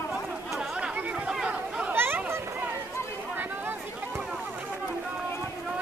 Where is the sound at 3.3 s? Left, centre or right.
Right.